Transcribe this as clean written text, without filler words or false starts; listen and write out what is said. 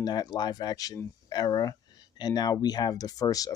That live action era, and now we have the first